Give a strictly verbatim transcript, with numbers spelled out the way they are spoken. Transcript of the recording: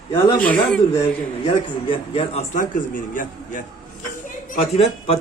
Yalama lan, dur vereceğim. Gel kızım gel. Gel aslan kızım benim, gel gel. Pati ver. Pati.